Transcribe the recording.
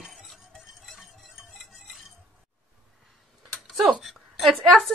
So, als erstes